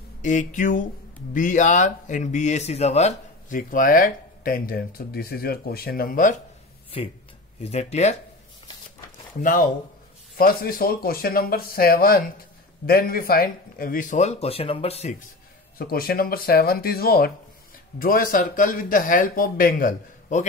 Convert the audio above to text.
AQ, BR and BS is our required tangent. So this is your question number 5th. Is that clear? Now first we solve question number 7th, then we solve question number 6. So question number 7th is what? Draw a circle with the help of bangle. Okay.